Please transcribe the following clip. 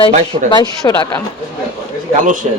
2200 টাকা। 2200 টাকা। কালো শেল।